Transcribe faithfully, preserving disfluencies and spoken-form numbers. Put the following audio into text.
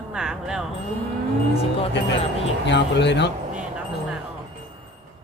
างหน้าพู้นแล้ว สิก่อทางหน้าไปอีก ยาวไปเลยเนาะ แม่นเอาทางหน้าออก